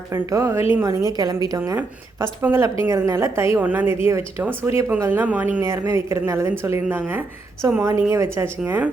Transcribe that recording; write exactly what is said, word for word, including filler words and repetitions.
பண்ணிட்டோம். ஏர்லி மார்னிங்கே கிளம்பிட்டோங்க. ஃபஸ்ட் பொங்கல் அப்படிங்கிறதுனால தை ஒன்றாந்தேதியே வச்சுட்டோம். சூரிய பொங்கல்னால் மார்னிங் நேரமே வைக்கிறது நல்லதுன்னு சொல்லியிருந்தாங்க. ஸோ மார்னிங்கே வச்சாச்சுங்க.